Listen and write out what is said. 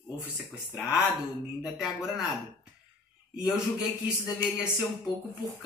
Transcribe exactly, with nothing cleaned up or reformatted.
Ou foi sequestrado, ainda até agora nada. E eu julguei que isso deveria ser um pouco por